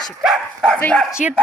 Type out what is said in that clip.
Це їх.